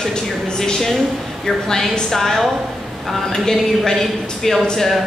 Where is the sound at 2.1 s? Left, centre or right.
Centre.